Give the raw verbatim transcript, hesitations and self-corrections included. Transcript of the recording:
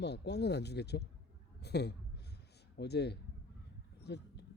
꽝은 안 주겠죠? 어제.